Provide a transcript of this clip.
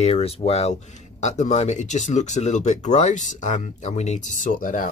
Here as well. At the moment, it just looks a little bit gross, and we need to sort that out.